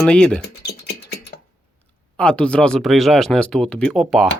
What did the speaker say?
Не їде. А тут зразу приїжджаєш на СТО, тобі опа.